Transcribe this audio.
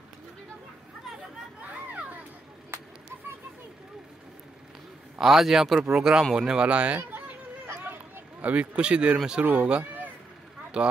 आज यहाँ पर प्रोग्राम होने वाला है, अभी कुछ ही देर में शुरू होगा। तो।